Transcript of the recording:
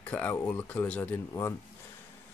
Cut out all the colours I didn't want.